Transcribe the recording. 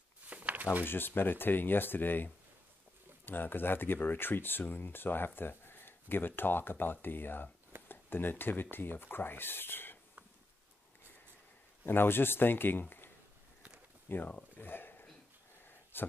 I was just meditating yesterday because I have to give a retreat soon, so I have to give a talk about the Nativity of Christ. And I was just thinking, some